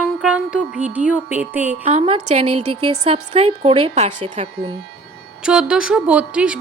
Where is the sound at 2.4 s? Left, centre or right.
Right.